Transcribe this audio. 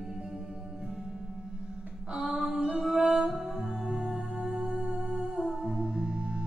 On the road.